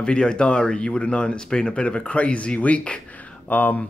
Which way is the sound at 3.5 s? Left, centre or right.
Left.